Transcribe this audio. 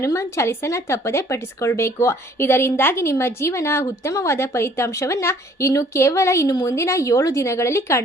ಹನುಮಾನ್ ಚಾಲೀಸನ ತಪ್ಪದೆ ಪಠಿಸಿಕೊಳ್ಬೇಕು. ಇದರಿಂದಾಗಿ ನಿಮ್ಮ ಜೀವನ ಉತ್ತಮವಾದ ಫಲಿತಾಂಶವನ್ನ ಇನ್ನು ಕೇವಲ ಇನ್ನು ಮುಂದಿನ 7 ದಿನಗಳಲ್ಲಿ.